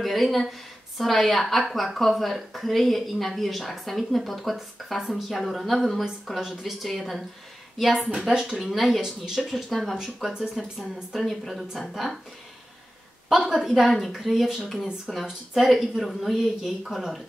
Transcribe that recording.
Drogeryjny Soraya Aqua Cover kryje i nawilża. Aksamitny podkład z kwasem hialuronowym. Mój jest w kolorze 201 jasny beż, czyli najjaśniejszy. Przeczytam Wam szybko, co jest napisane na stronie producenta. Podkład idealnie kryje wszelkie niedoskonałości cery i wyrównuje jej koloryt.